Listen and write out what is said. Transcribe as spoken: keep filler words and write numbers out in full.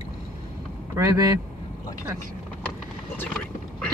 Gravy. Like it. One, two, three.